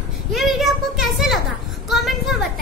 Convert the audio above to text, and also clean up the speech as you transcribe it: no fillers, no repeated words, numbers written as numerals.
ये वीडियो आपको कैसे लगा कमेंट में बताएं।